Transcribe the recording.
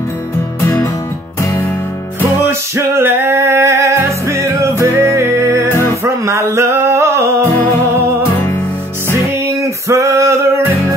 Push your last bit of air from my love. Sing further in.